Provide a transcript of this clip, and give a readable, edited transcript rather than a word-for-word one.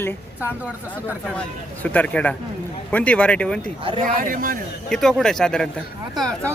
चांदवडचा सुतारखेडा. सुतारखेडा. कोणती व्हरायटी कोणती? किती कुठं आहे साधारणतः? आता.